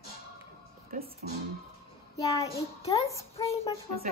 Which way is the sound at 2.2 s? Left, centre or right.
Centre.